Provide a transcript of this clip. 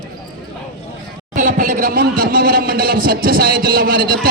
పల్లి గ్రామం, ధర్మవరం మండలం, సత్యసాయి జిల్లా వారి జత.